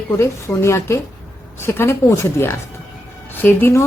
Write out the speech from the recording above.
করে সোনিয়াকে সেখানে পৌঁছে দিয়ে আসতো। সেদিনও।